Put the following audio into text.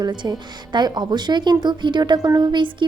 চলেছে। তাই অবশ্যই কিন্তু ভিডিওটা কোনোভাবে স্কিপ